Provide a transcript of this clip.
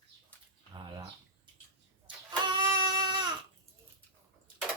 เอาละ